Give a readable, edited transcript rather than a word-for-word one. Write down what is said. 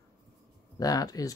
That is